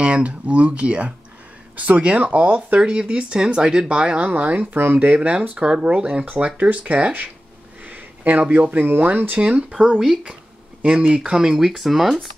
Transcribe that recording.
And Lugia. So again, all 30 of these tins I did buy online from David Adams Card World and Collector's Cache. And I'll be opening one tin per week in the coming weeks and months.